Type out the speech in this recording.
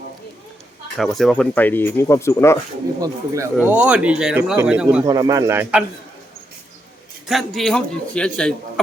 ครับก็แสดงว่าเพิ่นไปดีมีความสุขเนาะ มีความสุขแล้ว โอ้ ดีใจ เจ็บ นำเรา เป็นนี่อุ่นทรมานหลาย อันแทนที่เฮาสิเสียใจ